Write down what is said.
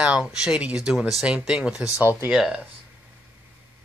Now, Shady is doing the same thing with his salty ass.